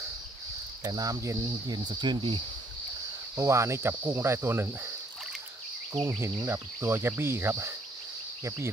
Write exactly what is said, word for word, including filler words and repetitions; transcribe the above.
แต่น้ำเย็นเย็นสดชื่นดี เมื่อวานนี้จับกุ้งได้ตัวหนึ่ง กุ้งหินแบบตัวยาบี้ครับ ยาบี้